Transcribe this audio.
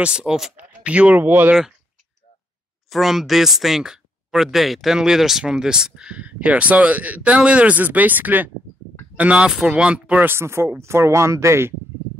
Of pure water from this thing per day. 10 liters from this here. So 10 liters is basically enough for one person for one day.